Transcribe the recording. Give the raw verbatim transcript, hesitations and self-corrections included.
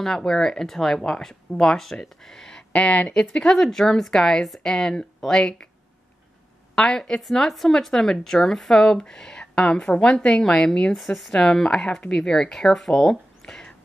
Not wear it until I wash, wash it. And it's because of germs, guys. And like, I, it's not so much that I'm a germaphobe. Um, for one thing, my immune system, I have to be very careful.